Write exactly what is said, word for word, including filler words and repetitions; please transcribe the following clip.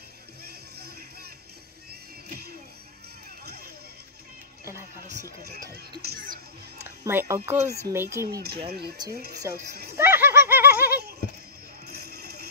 And I got a secret to tell you guys. My uncle is making me be on YouTube, so subscribe!